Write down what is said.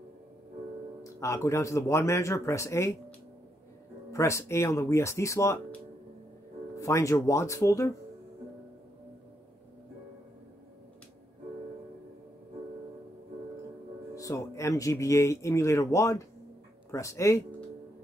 Go down to the WAD manager, press A. Press A on the WiiSD slot. Find your WADs folder. So mGBA emulator WAD, press A.